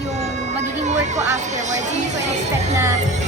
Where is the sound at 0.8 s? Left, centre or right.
Right.